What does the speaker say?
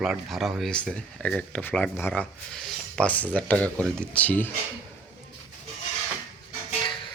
Flat ভাড়া হয়েছে, এক একটা ফ্ল্যাট ভাড়া 5,000 টাকা করে দিচ্ছি।